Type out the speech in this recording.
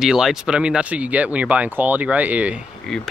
Lights, but I mean, that's what you get when you're buying quality, right? You're